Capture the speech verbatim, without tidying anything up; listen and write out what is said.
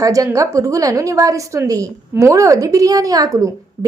సహజంగా పురుగులను నివారిస్తుంది. మూడవది బిర్యానీ ఆకులు.